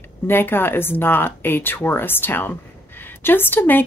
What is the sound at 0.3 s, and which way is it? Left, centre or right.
Speech, left.